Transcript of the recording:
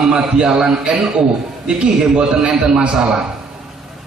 Muhammadiyah lan NU niki nggih mboten enten masalah.